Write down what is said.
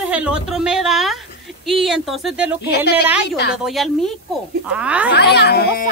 El otro me da y entonces de lo que él me da, yo le doy al mico. Ay,